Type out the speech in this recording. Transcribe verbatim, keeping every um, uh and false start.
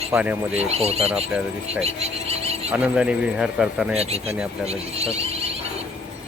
पाण्यामध्ये पोहताना आपल्याला दिसत आहेत. आनंदाने विहार करताना या ठिकाणी आपल्याला दिसतात.